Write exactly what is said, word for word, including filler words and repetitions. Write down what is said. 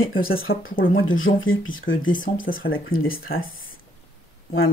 Et euh, ça sera pour le mois de janvier, puisque décembre, ça sera la Queen des Strass. Voilà.